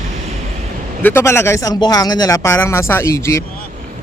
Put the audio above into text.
Dito pala guys, ang buhangin nila parang nasa Egypt.